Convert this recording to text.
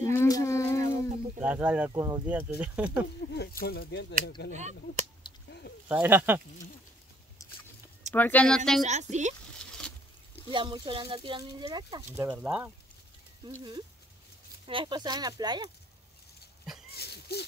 La Zaira con los dientes. Con los dientes. Zaira. Porque no tengo. ¿Así? Ya mucho le anda tirando indirecta. ¿De verdad? La vez pasada en la playa.